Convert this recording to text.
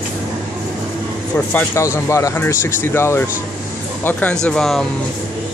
For 5,000 baht, $160. All kinds of